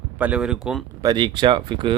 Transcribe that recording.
പലവർക്കും പരീക്ഷ ഫിഖ്ഹ്.